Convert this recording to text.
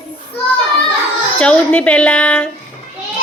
14ની પહેલા.